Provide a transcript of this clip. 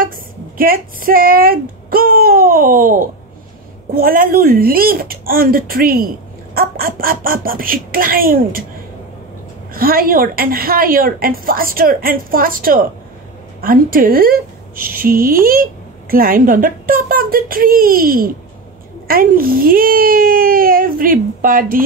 Get set, go! Koalalu leaped on the tree. Up, up, up, up, up. She climbed higher and higher and faster and faster until she climbed on the top of the tree. And yay, everybody!